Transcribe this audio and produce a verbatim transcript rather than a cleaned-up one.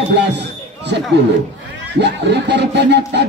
belas sepuluh. Ya, rupa-rupanya tadi.